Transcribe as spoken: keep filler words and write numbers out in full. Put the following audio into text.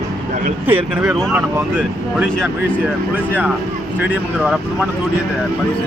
ஏற்கனவே ரூமில் நம்ம வந்து மலேசியா மலேசியா மலேசியா ஸ்டேடியம்ங்கிற ஒரு அற்புதமான ஸ்டேடியத்தை பதிவு.